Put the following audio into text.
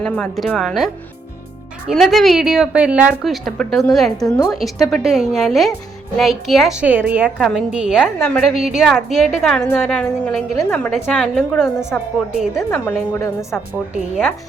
മധുരമാണ്. ഇന്നത്തെ വീഡിയോ അപ്പോൾ എല്ലാവർക്കും ഇഷ്ടപ്പെട്ടു എന്ന് കരുതുന്നു. ഇഷ്ടപ്പെട്ട് കഴിഞ്ഞാൽ ലൈക്ക് ചെയ്യുക, ഷെയർ ചെയ്യുക, കമൻറ്റ് ചെയ്യുക. നമ്മുടെ വീഡിയോ ആദ്യമായിട്ട് കാണുന്നവരാണ് നിങ്ങളെങ്കിലും നമ്മുടെ ചാനലും കൂടെ ഒന്ന് സപ്പോർട്ട് ചെയ്ത് നമ്മളെയും കൂടെ ഒന്ന് സപ്പോർട്ട് ചെയ്യുക.